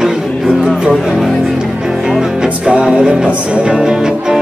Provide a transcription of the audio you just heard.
Looking for you in spite of myself.